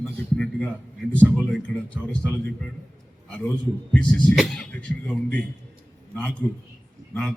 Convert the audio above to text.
చెప్పినట్టుగా రెండు సభలో ఇక్కడ చౌరస్తాలో చెప్పాడు. ఆ రోజు పిసిసి అధ్యక్షుడిగా ఉండి నాకు నా